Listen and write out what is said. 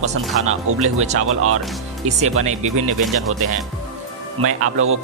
पसंद खाना उबले हुए चावल और इससे बने विभिन्न व्यंजन होते हैं। मैं आप लोगों।